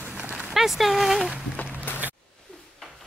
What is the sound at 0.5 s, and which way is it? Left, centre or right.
Speech, centre.